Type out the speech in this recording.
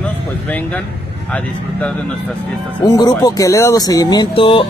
Pues vengan a disfrutar de nuestras fiestas. Un grupo que le he dado seguimiento.